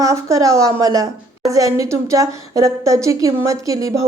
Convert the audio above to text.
माफ करावं आम्हाला. आज यांनी तुमच्या रक्ताची किंमत केली. भाऊ.